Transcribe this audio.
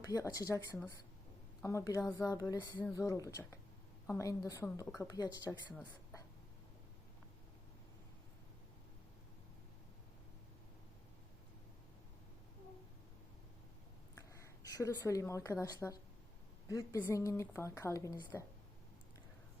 Kapıyı açacaksınız. Ama biraz daha böyle sizin zor olacak. Ama eninde sonunda o kapıyı açacaksınız. Şöyle söyleyeyim arkadaşlar. Büyük bir zenginlik var kalbinizde.